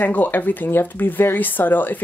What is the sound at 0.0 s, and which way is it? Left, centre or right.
Speech, left.